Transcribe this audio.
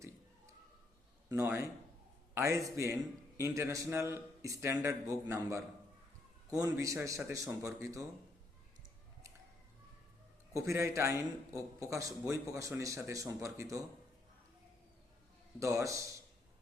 9, ISBN, International Standard Book Number কোন বিষয়ের সাথে সম্পর্কিত? কপিরাইট আইন ও বই প্রকাশনীর সাথে সম্পর্কিত। 10।